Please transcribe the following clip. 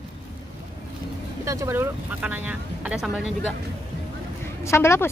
Kita coba dulu makanannya. Ada sambalnya juga. Sambal apa?